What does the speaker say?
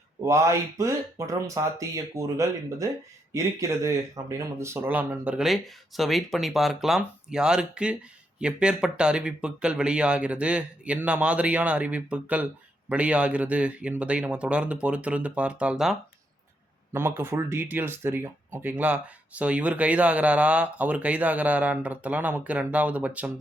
வாய்ப்பு மற்றும் சாத்தியக்கூறுகள் என்பது இருக்கிறது அப்படின்னு வந்து சொல்லலாம் நண்பர்களே. ஸோ வெயிட் பண்ணி பார்க்கலாம், யாருக்கு எப்பேற்பட்ட அறிவிப்புகள் வெளியாகிறது, என்ன மாதிரியான அறிவிப்புகள் வெளியாகிறது என்பதை நம்ம தொடர்ந்து பொறுத்திருந்து பார்த்தால்தான் நமக்கு ஃபுல் டீட்டெயில்ஸ் தெரியும். ஓகேங்களா? ஸோ இவர் கைதாகிறாரா அவர் கைதாகிறாரான்றதெல்லாம் நமக்கு ரெண்டாவது பட்சம்.